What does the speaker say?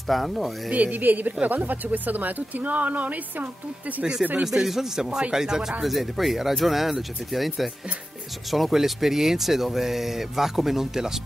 Stanno e Vedi, perché poi quando faccio questa domanda tutti no, no, noi siamo tutte situazioni Di solito stiamo focalizzati sul presente, poi ragionandoci effettivamente sono quelle esperienze dove va come non te l'aspetti.